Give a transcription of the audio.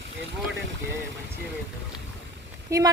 ఏ board ఎందుకే మంచిగా. ఈ.